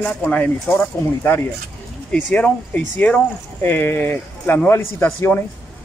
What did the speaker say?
Con las emisoras comunitarias. Hicieron las nuevas licitaciones.